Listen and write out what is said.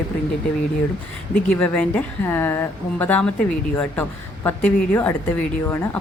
പ്രിൻറ്റിന്റെ video ഇടും. ഇത് give അവേന്റെ 9ാമത്തെ video കേട്ടോ. 10 വീഡിയോ അടുത്ത വീഡിയോ ആണ്.